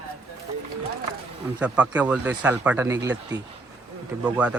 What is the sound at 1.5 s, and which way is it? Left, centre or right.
Speech, centre.